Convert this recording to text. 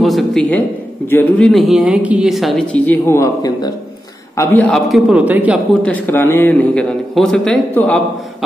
हो सकती है, जरूरी नहीं है कि ये सारी चीजें हो आपके अंदर। अब ये आपके ऊपर होता है कि आपको टेस्ट कराने हैं या नहीं कराने। हो सकता है तो आप।